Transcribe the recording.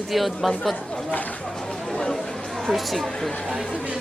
드디어 마음껏 볼 수 있고.